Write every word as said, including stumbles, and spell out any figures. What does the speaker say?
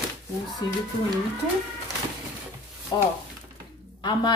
Um cílio único. Ó, amarelo.